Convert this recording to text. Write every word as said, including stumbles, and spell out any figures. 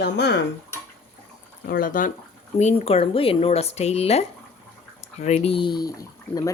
அவ்வளோதான், மீன் குழம்பு என்னோடய ஸ்டைலில் ரெடி. இந்த மாதிரி.